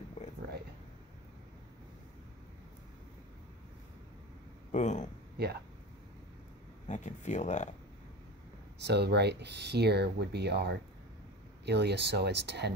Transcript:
With. Right. Boom. Yeah. I can feel that. So right here would be our iliopsoas tendon.